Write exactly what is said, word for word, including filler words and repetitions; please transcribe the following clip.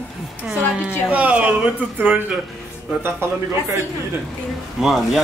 Sou lá do Tião. Ah, mano, muito trouxa. Nós tá falando igual assim, caipira. Mano, e